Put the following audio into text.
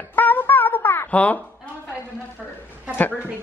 Huh? I don't know if I have enough for happy birthday.